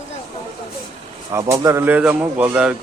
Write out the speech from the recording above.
বলদার লয়ে যাবো, বলদার।